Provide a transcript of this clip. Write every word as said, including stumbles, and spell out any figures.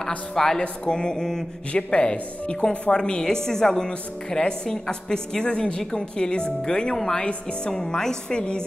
As falhas como um G P S. E conforme esses alunos crescem, as pesquisas indicam que eles ganham mais e são mais felizes.